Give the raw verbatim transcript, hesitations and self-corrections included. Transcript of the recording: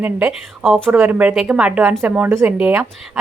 Offer വരുമ്പോഴത്തേക്കും advance amount send ചെയ്യാം.